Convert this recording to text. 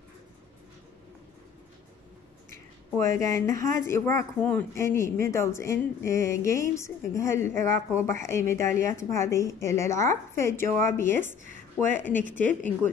وقال has Iraq won any medals in games؟ هل العراق ربح أي ميداليات بهذه الألعاب؟ فالجواب yes، ونكتب نقول.